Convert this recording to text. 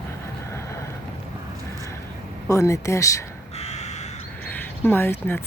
Вони теж мають над